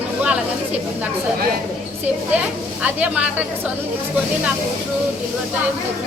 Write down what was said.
నువ్వు అలాగని చెప్పిందట సార్. చెప్తే అదే మాట చనువు తీసుకొని నా కూతురు డెలివరీ టైం.